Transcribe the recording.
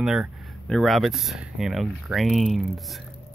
Their rabbits, you know, grains.